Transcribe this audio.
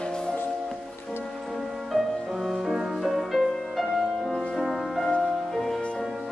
(no speech)